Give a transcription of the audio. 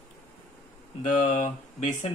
The basal